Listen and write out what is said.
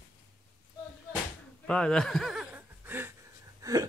Bye there.